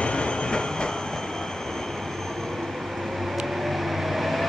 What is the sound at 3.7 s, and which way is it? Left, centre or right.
Vehicle, centre.